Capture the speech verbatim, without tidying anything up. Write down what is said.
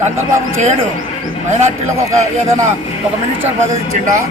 చంద్రబాబు చేయడు. మైనార్టీలకు ఒక ఏదైనా ఒక మినిస్టర్ పదవి ఇచ్చిండా?